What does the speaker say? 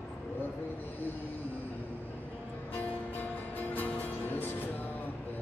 What we need. Just come.